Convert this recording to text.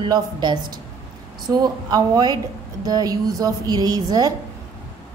Of dust. So avoid the use of eraser.